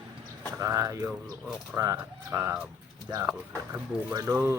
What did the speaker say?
Tsaka yung okra at saka dahon at bunga no.